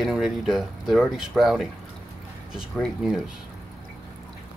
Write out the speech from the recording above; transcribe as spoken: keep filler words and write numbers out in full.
Getting ready to, they're already sprouting, which is great news.